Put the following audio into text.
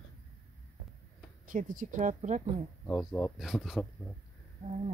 Kedicik rahat bırakmıyor. Az daha atlıyordu vallahi. Aynen.